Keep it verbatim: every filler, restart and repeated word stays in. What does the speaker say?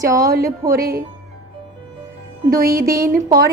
জল ভরে। দুই দিন পরে।